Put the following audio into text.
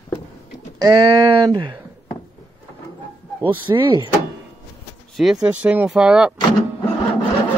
And we'll see. See if this thing will fire up.